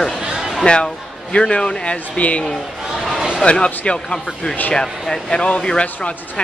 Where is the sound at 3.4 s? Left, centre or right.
Left.